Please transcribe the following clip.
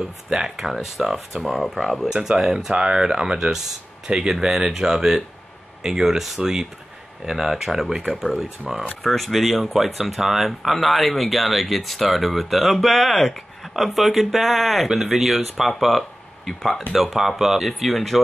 Of that kind of stuff tomorrow probably. Since I am tired, I'm gonna just take advantage of it and go to sleep and try to wake up early tomorrow. First video in quite some time. I'm not even gonna get started with the I'm back! I'm fucking back! When the videos pop up, they'll pop up. If you enjoy